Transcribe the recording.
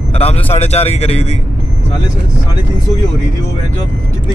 आराम से 4.5 की करी थी। 350 की हो रही थी वो, जो कितनी।